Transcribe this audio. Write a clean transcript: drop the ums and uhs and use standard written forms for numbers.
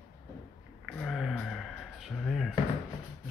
Så her.